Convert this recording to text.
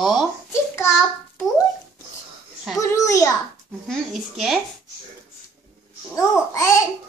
Կապույտ։ Բլու է։ Իսկ ես։ No,